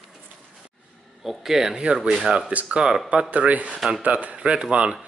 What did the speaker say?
Okay, and here we have this car battery, and that red one